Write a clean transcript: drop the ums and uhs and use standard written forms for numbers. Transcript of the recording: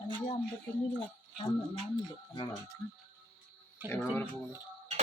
5:55 രൂപ. ഞാനുണ്ട്. ആണോ? എവിടെ വരെ പോകുന്നു?